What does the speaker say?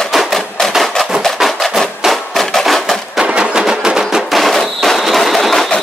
(no speech)